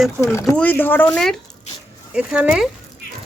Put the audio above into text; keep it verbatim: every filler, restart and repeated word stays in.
দেখুন, দুই ধরনের এখানে।